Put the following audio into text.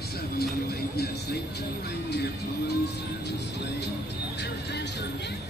Seven little eight, yes, 8 little reindeer pulling Santa's sleigh. There's Dancer.